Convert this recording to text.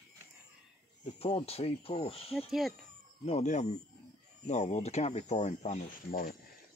They poured three posts. Not yet. No, they haven't. No, well, they can't be pouring panels tomorrow.